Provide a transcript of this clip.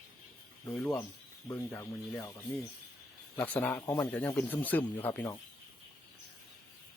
โดยรวมเบิ่งจากมือนี้แล้วกับนี่ ลักษณะของมันก็ยังเป็นซึมๆอยู่ครับพี่น้อง